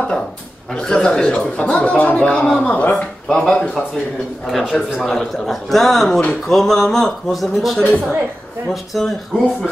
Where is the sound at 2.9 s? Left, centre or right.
Centre.